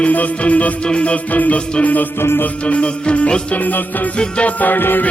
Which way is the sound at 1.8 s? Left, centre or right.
Left.